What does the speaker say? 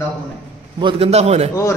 बहुत गंदा फोन है। और।